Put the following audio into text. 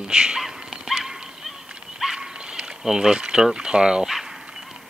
On this dirt pile.